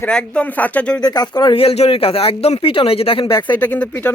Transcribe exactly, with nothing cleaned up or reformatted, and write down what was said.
একদম সাচ্চা জরিতে কাজ করা, রিয়েল জরির কাজ, একদম পিটানো। এই যে দেখেন ব্যাক সাইডটা কিন্তু পিটানো।